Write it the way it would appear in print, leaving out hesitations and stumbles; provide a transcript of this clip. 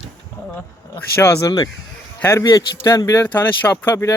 Kışa hazırlık. Her bir ekipten birer tane şapka, birer